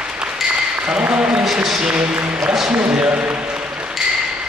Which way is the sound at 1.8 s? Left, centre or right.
Right.